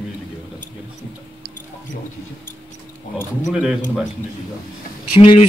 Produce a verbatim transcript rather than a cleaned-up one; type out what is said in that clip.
비밀유지 계약을 다 체결했습니다. 어디죠? 어, 그 부분에 대해서는 말씀드리지 않겠습니다. 기밀.